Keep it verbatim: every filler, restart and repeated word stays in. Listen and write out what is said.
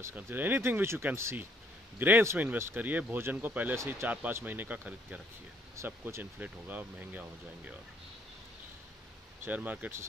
करिए, anything which you can see. Grains में invest करिए। भोजन को पहले से ही चार पाँच महीने का खरीद के रखिए, सब कुछ इन्फ्लेट होगा, महंगे हो जाएंगे। और शेयर मार्केट से।